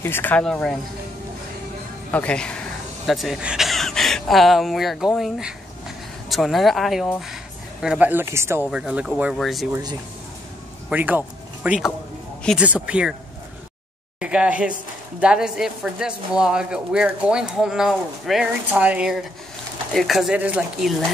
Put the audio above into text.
Here's Kylo Ren. Okay, that's it. We are going to another aisle. We're gonna buy. Look, he's still over there. Look, where is he? Where is he? Where'd he go? Where'd he go? He disappeared. You guys, that is it for this vlog. We are going home now. We're very tired because it is like 11.